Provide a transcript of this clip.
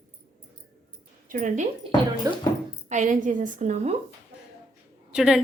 చూడండి, ఈ రెండు ఐరన్ చేసేసుకున్నాము. చూడండి.